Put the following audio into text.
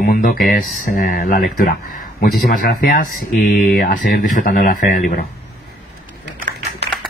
Mundo, que es la lectura. Muchísimas gracias y a seguir disfrutando de la Feria del Libro.